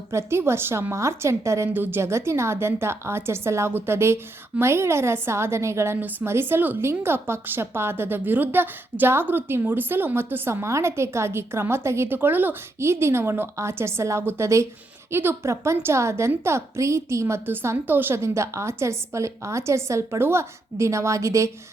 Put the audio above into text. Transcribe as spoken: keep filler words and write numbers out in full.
ಪ್ರತಿ ವರ್ಷ ಮಾರ್ಚ್ ಎಂಟರಂದು ಜಗತ್ತಿನಾದ್ಯಂತ ಆಚರಿಸಲಾಗುತ್ತದೆ. ಮಹಿಳೆಯರ ಸಾಧನೆಗಳನ್ನು ಸ್ಮರಿಸಲು, ಲಿಂಗ ಪಕ್ಷಪಾತದ ವಿರುದ್ಧ ಜಾಗೃತಿ ಮೂಡಿಸಲು ಮತ್ತು ಸಮಾನತೆಗಾಗಿ ಕ್ರಮ ತೆಗೆದುಕೊಳ್ಳಲು ಈ ದಿನವನ್ನು ಆಚರಿಸಲಾಗುತ್ತದೆ. ಇದು ಪ್ರಪಂಚದಾದ್ಯಂತ ಪ್ರೀತಿ ಮತ್ತು ಸಂತೋಷದಿಂದ ಆಚರಿಸಲ್ ಆಚರಿಸಲ್ಪಡುವ ದಿನವಾಗಿದೆ.